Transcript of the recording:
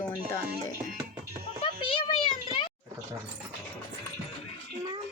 ಅಂತ ಅಂದೆ.